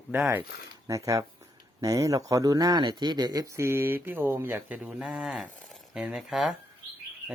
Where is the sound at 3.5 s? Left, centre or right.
Right.